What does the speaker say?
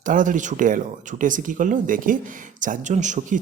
তাড়াতাড়ি ছুটে এলো। ছুটে এসে কী করলো? দেখে চারজন সখী।